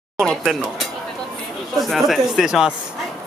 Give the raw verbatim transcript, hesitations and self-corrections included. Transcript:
乗ってんの。すいません、失礼します。